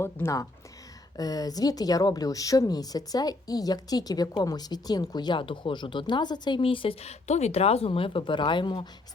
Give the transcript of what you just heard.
Дна. Звіти я роблю щомісяця, і як тільки в якомусь відтінку я доходжу до дна за цей місяць, то відразу ми вибираємо.